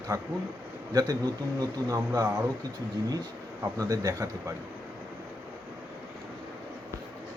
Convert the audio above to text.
থাকুন, যাতে নতুন নতুন আমরা আরও কিছু জিনিস আপনাদের দেখাতে পারি।